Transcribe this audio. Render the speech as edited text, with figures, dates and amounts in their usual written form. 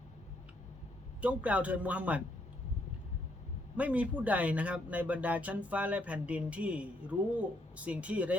จงกล่าวเถิดมุฮัมมัด ไม่มีผู้ใดนะครับในบรรดาชั้นฟ้าและแผ่นดินที่รู้สิ่งที่